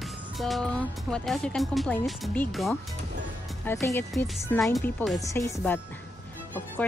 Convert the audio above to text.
So what else you can complain? It's big, oh. I think it fits 9 people, it says, but of course.